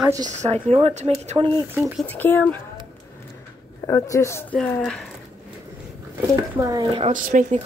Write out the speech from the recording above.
I just decided, you know what, to make a 2018 pizza cam, I'll just I'll just make new.